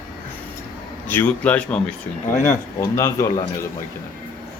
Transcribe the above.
Cıvıklaşmamış çünkü. Aynen. Ondan zorlanıyordu makine.